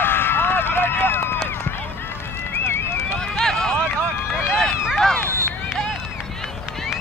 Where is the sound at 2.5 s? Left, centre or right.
Left.